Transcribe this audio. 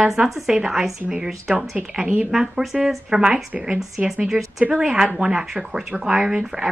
That's not to say that IC majors don't take any math courses. From my experience, CS majors typically had one extra course requirement for